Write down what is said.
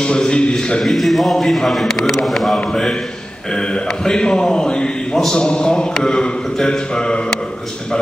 Choisi des islamites, ils vont vivre avec eux, on verra après. Après, ils vont se rendre compte que peut-être que ce n'est pas